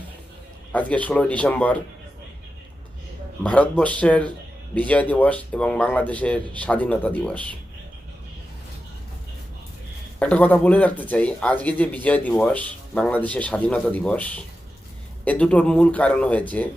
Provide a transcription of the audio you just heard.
আজকে 16ই ডিসেম্বর ভারতবর্ষের বিজয় দিবস এবং বাংলাদেশের স্বাধীনতা দিবস। একটা কথা বলে রাখতে চাই, আজকে যে বিজয় দিবস, বাংলাদেশের স্বাধীনতা দিবস, এ দুটোর মূল কারণ হয়েছে।